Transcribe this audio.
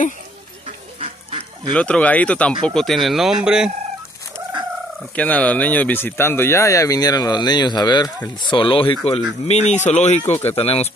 El otro gallito tampoco tiene nombre. Aquí andan los niños visitando ya. Ya vinieron los niños a ver el zoológico, el mini zoológico que tenemos.